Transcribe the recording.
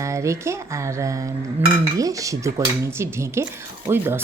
রেখে আর নুন দিয়ে সিদ্ধ করে নিয়েছি ঢেকে ওই 10।